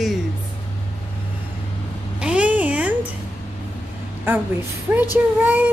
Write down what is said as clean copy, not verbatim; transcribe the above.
And a refrigerator.